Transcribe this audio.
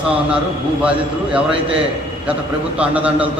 ఉన్నారు. భూ బాధితులు ఎవరైతే గత ప్రభుత్వ అండదండలతో.